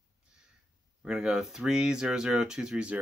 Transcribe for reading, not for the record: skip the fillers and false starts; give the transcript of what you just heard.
We're going to go 300230.